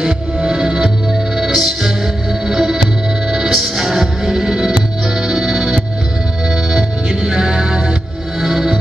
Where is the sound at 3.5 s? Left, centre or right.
Centre.